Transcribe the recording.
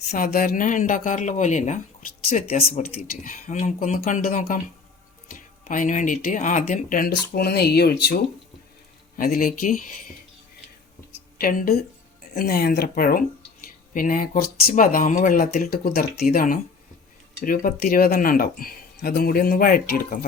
സാധാരണ ഉണ്ടാക്കാറുള്ള പോലെയല്ല, കുറച്ച് വ്യത്യാസപ്പെടുത്തിയിട്ട് അത് നമുക്കൊന്ന് കണ്ടു നോക്കാം. അപ്പം അതിന് വേണ്ടിയിട്ട് ആദ്യം 2 സ്പൂണ് നെയ്യ് ഒഴിച്ചു. അതിലേക്ക് 2 നേന്ത്രപ്പഴവും പിന്നെ കുറച്ച് ബദാം വെള്ളത്തിലിട്ട് കുതിർത്തിയതാണ്, ഒരു 10-20 എണ്ണം ഉണ്ടാവും. അതും കൂടി ഒന്ന് വഴറ്റിയെടുക്കാം.